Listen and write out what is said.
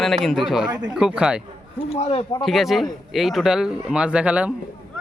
না কিন্তু সবাই খুব খায়। ঠিক আছে, এই টোটাল মাছ দেখালাম।